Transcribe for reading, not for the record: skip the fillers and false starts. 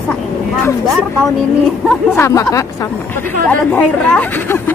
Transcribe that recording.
Ini hambar tahun ini. Sama, Kak, sama. Gak ada gairah.